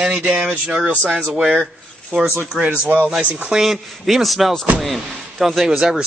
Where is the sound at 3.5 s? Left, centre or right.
Centre.